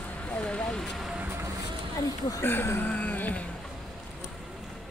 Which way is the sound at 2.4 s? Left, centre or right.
Left.